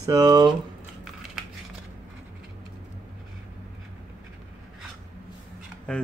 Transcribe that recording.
So.